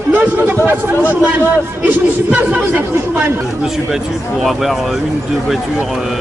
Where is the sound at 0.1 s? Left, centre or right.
Right.